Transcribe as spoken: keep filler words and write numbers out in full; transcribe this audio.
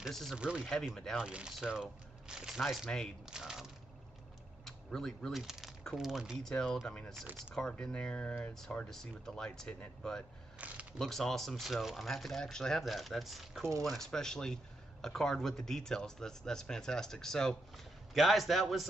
This is a really heavy medallion, so it's nice made. Um, really, really cool and detailed. I mean, it's, it's carved in there. It's hard to see with the lights hitting it, but looks awesome. So I'm happy to actually have that. That's cool, and especially a card with the details. That's, that's fantastic. So, guys, that was